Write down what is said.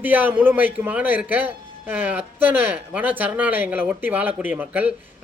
India முழுமைக்குமான இருக்க அத்தனை வன சரணாலயங்களை ஒட்டி வாழக்கூடிய மக்கள்.